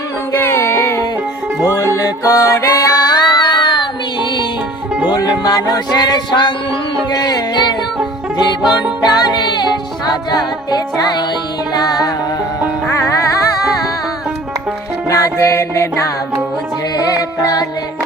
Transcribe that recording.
সঙ্গে ভুল করে আমি ভুল মানুষের সঙ্গে জীবনটারে সাজাতে চাইলাম, না জেনে না বুঝে তারে।